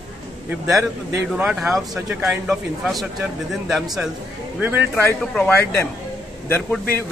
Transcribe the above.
If they do not have such a kind of infrastructure within themselves, we will try to provide them. There could be.